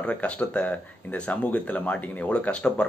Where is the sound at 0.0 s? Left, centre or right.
Centre.